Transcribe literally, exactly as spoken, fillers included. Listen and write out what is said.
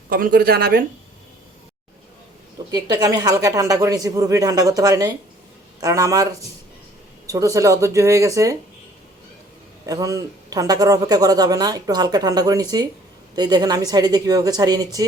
Comment করে জানাবেন। তো কেকটাকে আমি হালকা ঠান্ডা করে নিচ্ছি, পুরোপুরি ঠান্ডা করতে পারি নাই, কারণ আমার ছোটো ছেলে অধৈর্য হয়ে গেছে। এখন ঠান্ডা করার অপেক্ষা করা যাবে না, একটু হালকা ঠান্ডা করে নিচ্ছি। তো এই দেখেন আমি সাইডে দিয়ে কীভাবে ছাড়িয়ে নিচ্ছি।